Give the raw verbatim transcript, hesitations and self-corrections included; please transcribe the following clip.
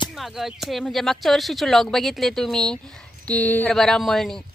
मागचे म्हणजे मागच्या वर्षीचे लॉग बघितले तुम्ही की हरभरा मळणी.